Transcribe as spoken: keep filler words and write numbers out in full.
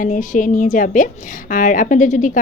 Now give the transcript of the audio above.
এসে নিয়ে যাবে। আর আপনাদের যদি।